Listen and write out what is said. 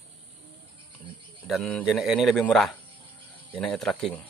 Dan JNE ini lebih murah, JNE Tracking.